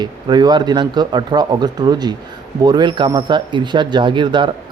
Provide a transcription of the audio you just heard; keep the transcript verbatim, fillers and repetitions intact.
रविवार दिनांक अठरा ऑगस्ट रोजी बोरवेल कामाचा इर्शाद जहागीरदार.